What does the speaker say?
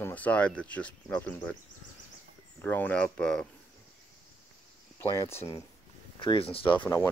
On the side that's just nothing but grown up plants and trees and stuff, and I